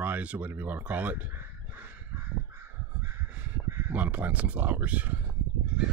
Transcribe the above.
Rise or whatever you want to call it. I want to plant some flowers.